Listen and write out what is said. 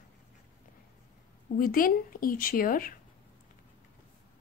Within each year,